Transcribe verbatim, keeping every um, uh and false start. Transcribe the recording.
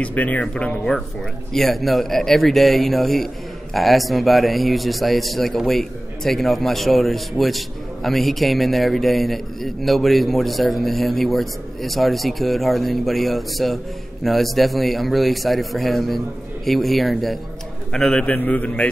He's been here and put in the work for it. Yeah, no, every day, you know, he, I asked him about it, and he was just like, it's just like a weight taken off my shoulders, which, I mean, he came in there every day, and it, it, nobody is more deserving than him. He worked as hard as he could, harder than anybody else. So, you know, it's definitely, I'm really excited for him, and he, he earned that. I know they've been moving Mason.